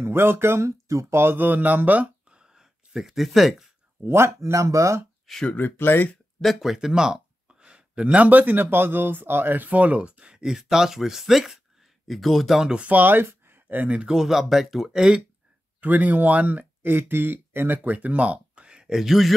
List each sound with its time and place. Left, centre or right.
0.0 s speech: right
1.1 s speech: right
2.3 s a sound: centre
4.0 s speech: right
5.2 s a sound: centre
5.5 s speech: left
6.4 s speech: centre
12.6 s speech: centre
13.5 s a sound: right
14.0 s speech: centre
15.8 s speech: right
17.8 s speech: right; by 19.3 s centre